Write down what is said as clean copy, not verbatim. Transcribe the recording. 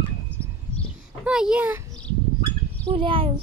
А я гуляю.